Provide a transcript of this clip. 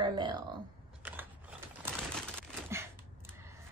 Caramel.